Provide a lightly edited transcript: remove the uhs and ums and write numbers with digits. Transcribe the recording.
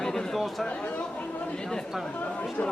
Elimizde olsa yansıtamayız ama işte.